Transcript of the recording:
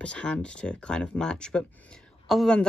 hand to kind of match. But other than